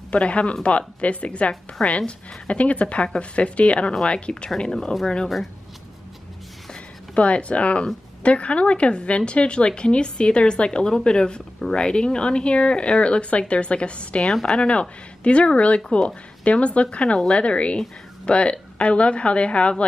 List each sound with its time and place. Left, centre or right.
0.1 s speech: left
7.2 s speech: left
14.2 s a woman's voice: centre
14.6 s speech: left